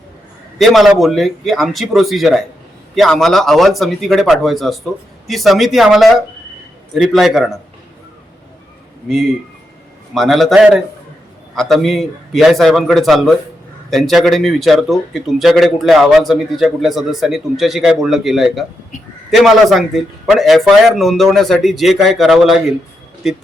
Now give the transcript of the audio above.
ते मला बोलले की आमची प्रोसिजर आहे की आम्हाला अहवाल समितीकडे पाठवायचा असतो, ती समिती आम्हाला रिप्लाय करणार. मी मानायला तयार आहे. आता मी PI साहेबांकडे चाललोय, त्यांच्याकडे मी विचारतो की तुमच्याकडे कुठल्या अहवाल समितीच्या कुठल्या सदस्यांनी तुमच्याशी काय बोलणं केलं आहे का, ते मला सांगतील. पण FIR नोंदवण्यासाठी जे काय करावं लागेल.